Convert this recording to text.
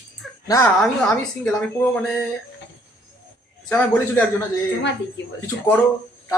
না, আমি সিঙ্গেল, আমি পুরো মানে সে আমায় বলেছিল একজন যে কিছু করো।